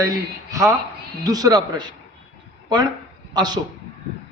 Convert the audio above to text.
राहिली हा दुसरा प्रश्न. पण असो.